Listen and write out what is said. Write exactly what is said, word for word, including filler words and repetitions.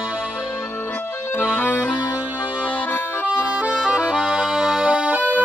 (no speech)